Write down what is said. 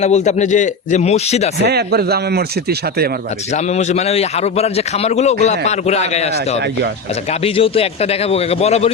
বলতে আপনি যে যে মসজিদ আছে, হ্যাঁ, একবার জামে মসজিদের সাথে আমার বাড়ি। আচ্ছা, জামে মসজিদ মানে ওই হারোপাড়ার যে খামারগুলো ওগুলা পার করে আগায় আসতে হবে। আচ্ছা, গাভী যেহেতু একটা দেখাবো কাকা, বরাবরই।